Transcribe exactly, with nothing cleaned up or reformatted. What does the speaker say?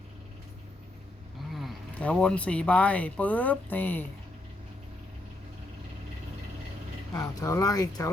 อืม แถวบนสี่ใบปึ๊บนี่ อ่าแถวล่างอีกแถว